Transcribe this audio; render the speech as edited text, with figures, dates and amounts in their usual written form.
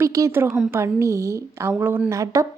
நம்பிக்கை துரோகம் பண்ணி அவங்கள ஒரு நடப்பு.